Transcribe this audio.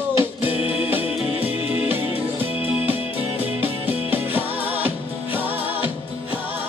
Me.